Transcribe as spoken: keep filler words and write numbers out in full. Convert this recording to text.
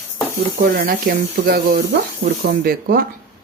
ಹುರ್ಕೊಳ್ಳೋಣ, ಕೆಂಪಗಾಗೋವರೆಗೂ ಹುರ್ಕೊಬೇಕು.